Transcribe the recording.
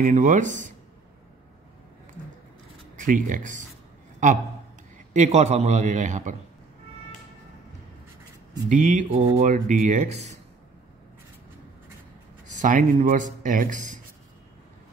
Inverse 3x। अब एक और फार्मूला लगेगा यहाँ पर, d over dx sine inverse x।